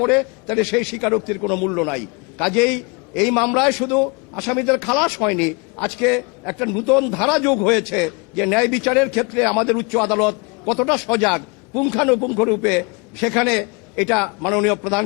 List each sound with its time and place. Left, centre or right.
0.0 s a man's voice: centre